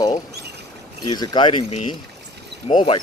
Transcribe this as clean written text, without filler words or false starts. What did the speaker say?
Is guiding me. Mobike.